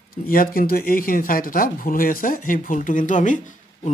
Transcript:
ইয়াত কিন্তু এইখিনি ঠাইত এটা ভুল হৈ আছে, সেই ভুলটো কিন্তু আমি।